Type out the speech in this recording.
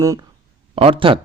অর্থাৎ।